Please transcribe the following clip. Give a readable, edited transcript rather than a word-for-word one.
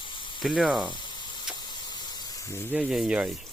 Тля. Яй-яй-яй.